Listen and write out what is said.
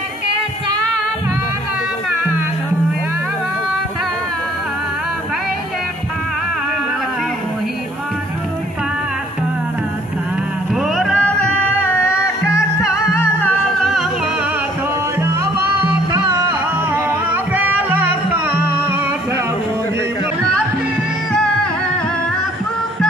के चालल माधो अवध भइले ठाड़ ओही मधुपा करता। भोरवे के चालल माधो अवध भेल साँझ ओहि।